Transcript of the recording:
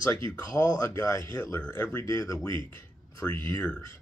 It's like you call a guy Hitler every day of the week for years.